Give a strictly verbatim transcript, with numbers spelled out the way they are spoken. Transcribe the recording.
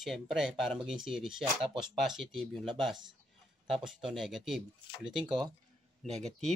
Siyempre, para maging series siya. Tapos positive yung labas. Tapos ito negative. Ulitin ko, negative.